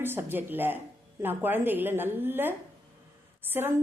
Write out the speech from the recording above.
சப்ஜெக்டில் நான் குழந்தைகளை நல்ல சிறந்த.